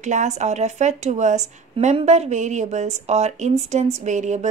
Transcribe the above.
Class are referred to as member variables or instance variables.